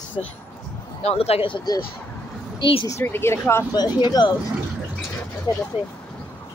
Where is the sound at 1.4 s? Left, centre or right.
Left.